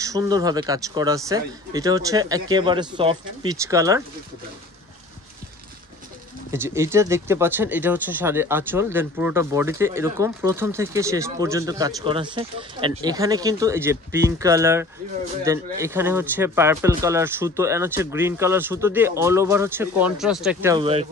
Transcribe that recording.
সুন্দরভাবে কাজ করা আছে। এটা হচ্ছে একেবারে soft peach colour. এই যে এটা দেখতে পাচ্ছেন, এটা হচ্ছে শাড়ির আঁচল। দেন পুরোটা বডিতে এরকম প্রথম থেকে শেষ পর্যন্ত কাজ করা আছে। এন্ড এখানে কিন্তু এই যে পিঙ্ক কালার, দেন এখানে হচ্ছে পার্পল কালার সুতো, এন্ড হচ্ছে গ্রিন কালার সুতো দিয়ে অল ওভার হচ্ছে কন্ট্রাস্ট একটা ওয়ার্ক।